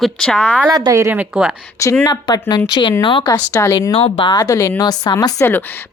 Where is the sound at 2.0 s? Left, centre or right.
Left.